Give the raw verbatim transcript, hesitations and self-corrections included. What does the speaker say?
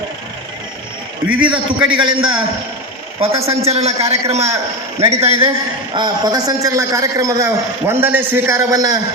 ವಿವಿಧ ತುಕಡಿಗಳಿಂದ ಪಥಸಂಚಲನ ಕಾರ್ಯಕ್ರಮ ನಡೀತಾ ಇದೆ. ಆ ಪಥಸಂಚಲನ ಕಾರ್ಯಕ್ರಮದ ವಂದನೆ ಸ್ವೀಕಾರವನ್ನು.